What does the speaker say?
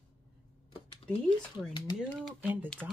These were new in the